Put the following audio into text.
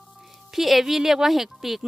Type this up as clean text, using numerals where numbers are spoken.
พี่เอวี่เรียกว่าเห็ดปีก